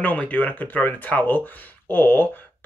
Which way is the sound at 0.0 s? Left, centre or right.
Left.